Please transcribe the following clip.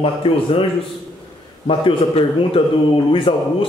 Matheus Anjos. Matheus, a pergunta do Luiz Augusto.